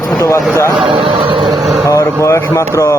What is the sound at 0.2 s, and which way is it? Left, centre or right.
Speech, left.